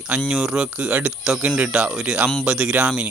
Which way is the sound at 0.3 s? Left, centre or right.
Centre.